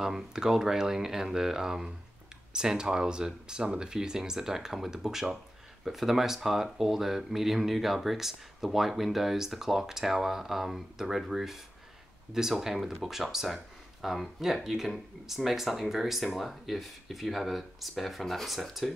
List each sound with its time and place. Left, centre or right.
0.0 s speech: centre